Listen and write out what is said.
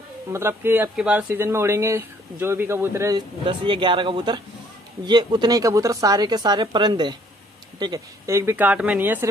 मतलब कि अब की बार सीजन में उड़ेंगे जो भी कबूतर है, 10 या 11 कबूतर, ये उतने ही कबूतर सारे के सारे परिंदे, ठीक है, एक भी काट में नहीं है। सिर्फ।